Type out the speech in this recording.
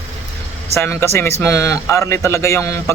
Sa amin kasi mismong early talaga yung